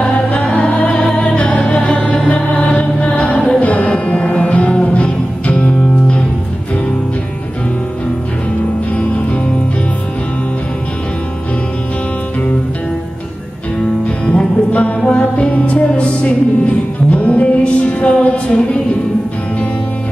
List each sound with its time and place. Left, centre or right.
0.0 s music: left
8.9 s music: left
14.0 s music: left